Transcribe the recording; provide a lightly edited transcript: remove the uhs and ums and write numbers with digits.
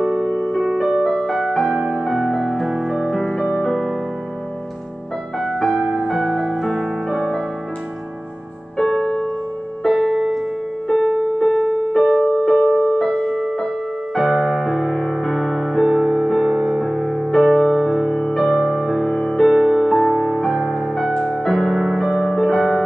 (no speech)